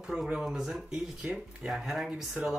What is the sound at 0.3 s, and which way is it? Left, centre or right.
Speech, centre.